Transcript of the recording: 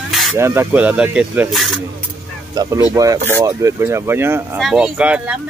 Jangan takut, ada cashless di sini. Tak perlu bawa duit banyak-banyak, bawa kad.